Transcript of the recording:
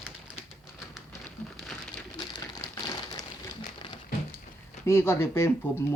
นี่ก็จะเป็นผม